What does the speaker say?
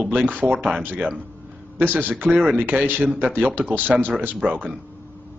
Blink 4 times again. This is a clear indication that the optical sensor is broken.